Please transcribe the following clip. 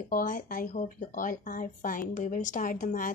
All I hope you all are fine. We will start the math.